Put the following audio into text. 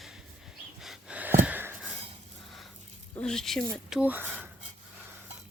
Wrzucimy tu.